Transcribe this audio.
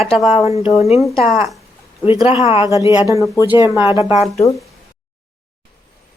ಅಥವಾ ಒಂದು ನಿಂತ ವಿಗ್ರಹ ಆಗಲಿ ಅದನ್ನು ಪೂಜೆ ಮಾಡಬಾರ್ದು.